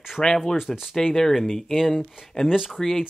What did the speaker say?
Travelers that stay there in the inn, and this creates